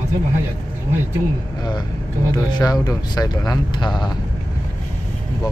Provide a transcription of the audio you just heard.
Thế mà hay chung. Đồ sao đồ xài đồ lắm thà.